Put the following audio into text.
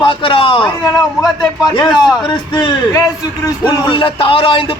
பார்க்கிறான். மனிதனோ முகத்தை இயேசு பார்க்கிறார். கிறிஸ்து இயேசு கிறிஸ்து உன் உள்ளத்தை ஆராய்ந்து.